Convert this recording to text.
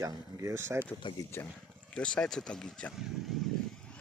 Geosite Hutagijang. Geosite Hutagijang.